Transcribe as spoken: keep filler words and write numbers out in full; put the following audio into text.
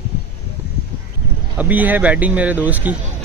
अभी है बैटिंग मेरे दोस्त की।